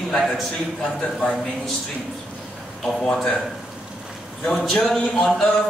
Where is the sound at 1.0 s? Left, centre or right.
Centre.